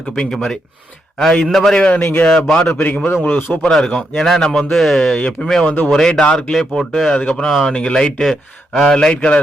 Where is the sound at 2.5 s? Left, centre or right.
Left.